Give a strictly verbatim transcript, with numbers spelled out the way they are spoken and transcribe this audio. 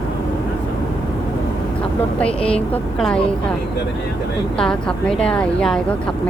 ขับรถไปเองก็ไกลค่ะ คุณตาขับไม่ได้ ยายก็ขับไม่